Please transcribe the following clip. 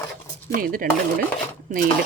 ഇനി ഇത് രണ്ടും കൂടി നെയ്യിൽ.